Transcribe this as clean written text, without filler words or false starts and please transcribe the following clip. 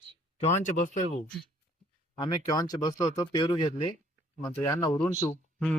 केव्हांचे बसलोय भाऊ आम्ही, केव्हांचे बसलो होतो. पेरू घेतले, म्हणतो यांना उरून ठेवू.